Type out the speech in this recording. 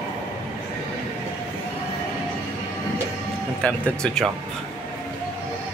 I'm tempted to jump.